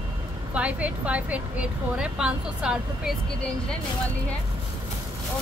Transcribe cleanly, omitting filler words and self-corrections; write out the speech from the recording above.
585884 है, 560 रुपये इसकी रेंज रहने वाली है। और